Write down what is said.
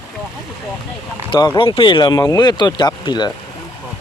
ตอกลงพี่ละหมองมือตัวจับพี่ละ